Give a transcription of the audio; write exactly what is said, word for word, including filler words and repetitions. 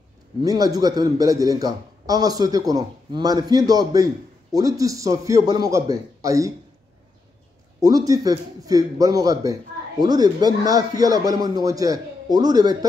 Min ka jugu ka tɛmɛ nin bɛɛ lajɛlen kan, an ka société kɔnɔ, maaninfin dɔw bɛ yen, olu ti sɔn fiyewu balimaw ka bɛn. Ayi, olu ti fɛ fiyewu balimaw ka bɛn. Olu de bɛ nafigiya la balimaw ni ɲɔgɔn cɛ, olu de bɛ.